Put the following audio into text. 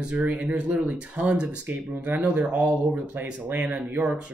Missouri, and there's literally tons of escape rooms. And I know they're all over the place, Atlanta, New York,